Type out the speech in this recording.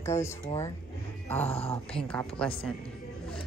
Goes for. Oh, Pink Opalescent.